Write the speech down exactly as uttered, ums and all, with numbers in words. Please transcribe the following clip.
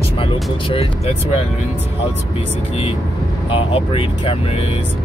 My local church. That's where I learned how to basically uh, operate cameras.